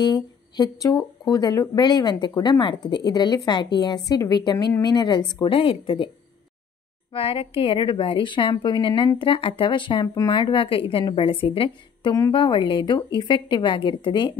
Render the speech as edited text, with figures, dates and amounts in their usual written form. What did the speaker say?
ಹೆಚ್ಚು ಕೂದಲು ಬೆಳೆಯುವಂತೆ ಕೂಡ ಮಾಡ್ತದೆ. ಇದರಲ್ಲಿ fatty acid, vitamin, minerals ಕೂಡ ಇರ್ತದೆ. ವಾರಕ್ಕೆ 2 ಬಾರಿ ಶ್ಯಾಂಪುವಿನ ನಂತರ ಅಥವಾ ಶ್ಯಾಂಪು ಮಾಡುವಾಗ ಇದನ್ನು ಬಳಸಿದರೆ ತುಂಬ ಒಳ್ಳೆಯದು, ಇಫೆಕ್ಟಿವ್ ಆಗಿರ್ತದೆ.